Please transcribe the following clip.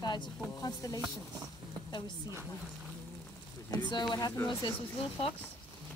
Sky to form constellations that we see at night. And so what happened was there's this little fox.